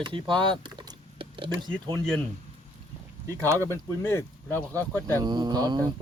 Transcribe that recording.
สีฟ้า เป็นสีโทนเย็น สีขาวก็เป็นปุยเมฆเราก็แต่งภูเขาแต่ง